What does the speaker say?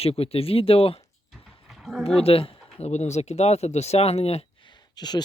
Очікуйте відео. Буде. Будемо закидати досягнення чи щось.